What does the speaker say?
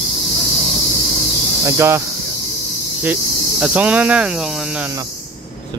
Aga, hi, asong nan nan, asong nan nan no.